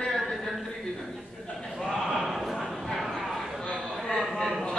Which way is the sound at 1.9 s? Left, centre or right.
Centre.